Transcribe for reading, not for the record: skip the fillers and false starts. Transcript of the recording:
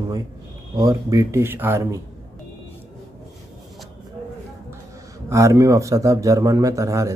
हुए और British army में अफसर था, जर्मन में तनहा।